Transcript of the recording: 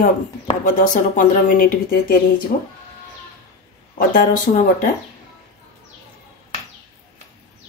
ହେବ 10ରୁ 15 ମିନିଟ୍ ଭିତରେ ତିଆରି ହେଇଯିବ। ଅଦା ରସୁଣ ବଟା।